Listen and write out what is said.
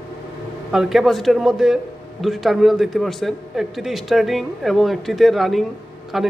আর ক্যাপাসিটরের মধ্যে দুটি টার্মিনাল দেখতে পাচ্ছেন, একটিতে স্টার্টিং এবং একটিতে রানিং।